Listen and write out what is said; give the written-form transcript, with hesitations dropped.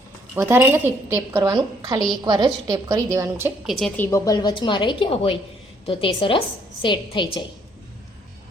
વધારે નથી ટેપ કરવાનું, ખાલી એકવાર જ ટેપ કરી દેવાનું છે કે જેથી બબલ વચમાં રહી ગયા હોય તો તે સરસ સેટ થઈ જાય.